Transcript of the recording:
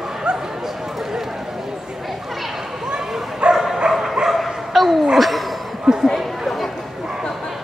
Oh.